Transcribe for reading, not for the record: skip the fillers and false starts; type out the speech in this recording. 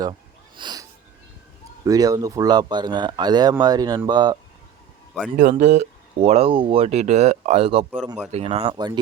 Video வந்து ஃபுல்லாக பாருங்கள். அதே மாதிரி நண்பா, வண்டி வந்து உழவு ஓட்டிட்டு அதுக்கப்புறம் பார்த்தீங்கன்னா வண்டி.